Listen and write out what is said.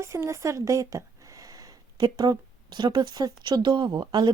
Зовсім не сердита. Ти зробив все чудово, але